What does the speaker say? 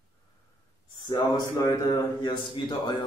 Servus Leute, hier ist wieder euer